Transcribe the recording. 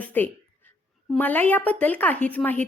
असते. मला याबद्दल काहीच माहीत.